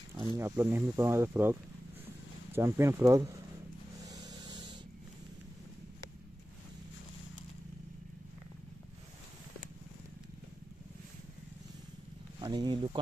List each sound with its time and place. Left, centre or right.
0.4 s speech: centre
4.2 s spray: centre
12.4 s speech: centre